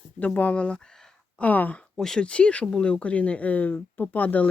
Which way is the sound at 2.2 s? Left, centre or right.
Left.